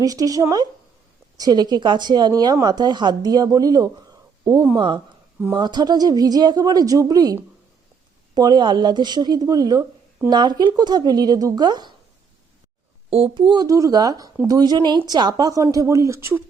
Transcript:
বৃষ্টির সময়। ছেলেকে কাছে আনিয়া মাথায় হাত দিয়া বলিল, ও মা, মাথাটা যে ভিজে একেবারে জুবড়ি। পরে আহ্লাদের সহিত বলিল, নারকেল কোথা পেলি রে দুর্গা? অপু ও দুর্গা দুইজনেই চাপা কণ্ঠে বলিল, চুপ।